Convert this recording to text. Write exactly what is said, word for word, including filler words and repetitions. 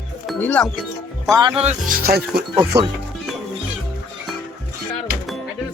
নিলাম, কিন্তু পাটার সাইজ, ও সরি।